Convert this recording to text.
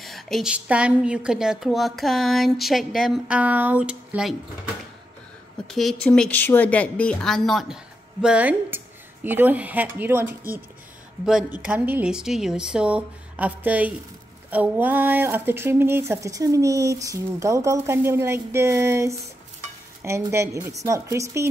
Each time you kena keluarkan, check them out, like, okay, to make sure that they are not burnt. You don't want to eat burnt ikan bilis, do you? So after a while, after 3 minutes, after 2 minutes, you gaul-gaulkan them like this. And then if it's not crispy